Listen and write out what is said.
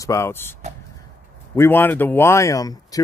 Spouts. We wanted to Y them to